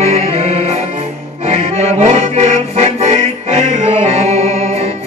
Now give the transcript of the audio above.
És llavors que el sentit té raó.